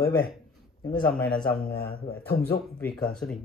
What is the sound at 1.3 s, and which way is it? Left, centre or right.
Speech, centre.